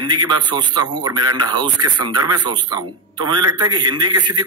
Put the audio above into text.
हिंदी की बात सोचता हूँ और मिरांडा हाउस के संदर्भ में सोचता हूँ तो मुझे लगता है कि हिंदी की स्थिति।